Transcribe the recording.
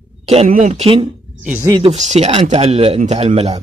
كان ممكن يزيدوا في السعة نتاع الملعب.